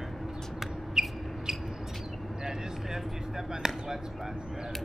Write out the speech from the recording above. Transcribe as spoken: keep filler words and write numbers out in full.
Yeah, just after you step on these wet spots, you gotta.